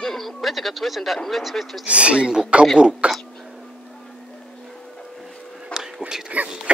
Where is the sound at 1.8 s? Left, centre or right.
Right.